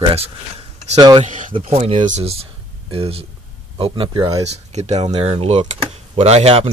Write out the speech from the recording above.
Grass. So the point is open up your eyes, get down there and look. What I happen